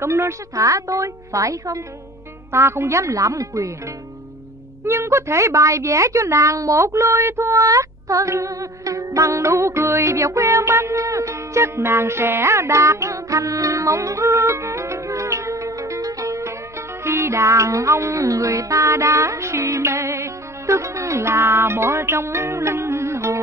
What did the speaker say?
Công nương sẽ thả tôi, phải không? Ta không dám lạm quyền, nhưng có thể bài vẽ cho nàng một lối thoát thân. Bằng nụ cười và khoe mắt, chắc nàng sẽ đạt thành mong ước. Khi đàn ông người ta đã si mê, tức là bỏ trong linh hồn.